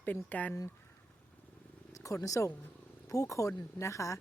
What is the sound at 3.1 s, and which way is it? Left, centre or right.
Speech, left.